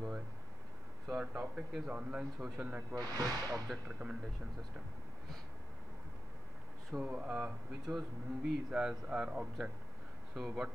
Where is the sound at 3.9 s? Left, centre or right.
Centre.